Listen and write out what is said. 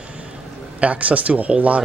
Access to a whole lot